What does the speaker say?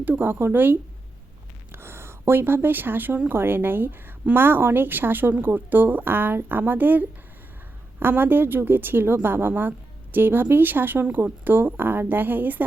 কখনোই ওইভাবে শাসন করে নাই। মা অনেক শাসন করতো। আর আমাদের আমাদের যুগে ছিল বাবা মা যেভাবেই শাসন করতো, আর দেখা গেছে।